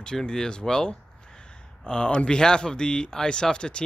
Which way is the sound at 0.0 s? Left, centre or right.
Left.